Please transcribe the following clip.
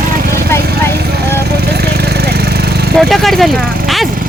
बाईस बाईस बोटं कट झाली. बोटं कट झाली आज.